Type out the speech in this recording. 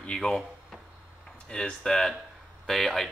Eagle is that they